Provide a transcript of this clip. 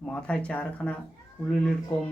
মাথায় চারখানা কুড়ুলের কম।